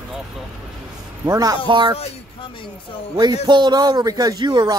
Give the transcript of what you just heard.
We're not parked. We pulled over because you arrived.